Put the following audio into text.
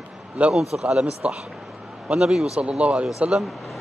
لا أنفق على مسطح. والنبي صلى الله عليه وسلم.